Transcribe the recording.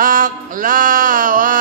Baklava.